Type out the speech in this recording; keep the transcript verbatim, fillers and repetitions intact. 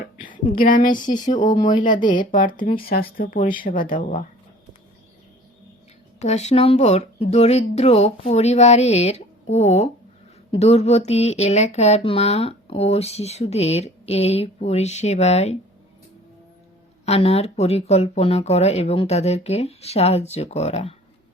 গ্রামের শিশু ও মহিলাদের প্রাথমিক স্বাস্থ্য পরিষেবা দেওয়া। দশ নম্বর, দরিদ্র পরিবারের ও দূরবর্তী এলাকার মা ও শিশুদের এই পরিষেবায় আনার পরিকল্পনা করা এবং তাদেরকে সাহায্য করা।